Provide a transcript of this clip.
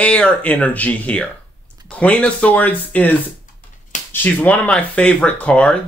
Air energy here. Queen of Swords is, she's one of my favorite cards.